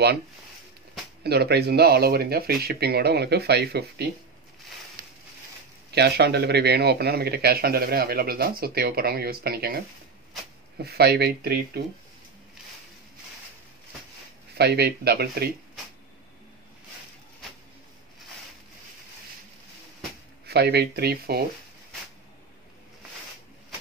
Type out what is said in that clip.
1. இதோட ப்ரைஸ் வந்து all over India free ஷிப்பிங்கோட உங்களுக்கு 550. Cash on delivery வேணும் அப்படின்னா நம்மக்கிட்ட cash on delivery available தான். ஸோ தேவைப்படுறவங்க யூஸ் பண்ணிக்கோங்க. 5832, 5833, 5834.